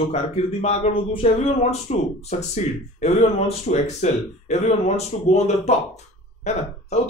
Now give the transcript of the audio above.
કારકિર્દીમાં આગળ વધવું છે. Everyone wants to succeed, everyone wants to excel, everyone wants to go on the top, હે ને? સૌથી.